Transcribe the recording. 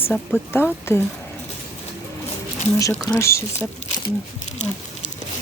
Запитати. Може, краще.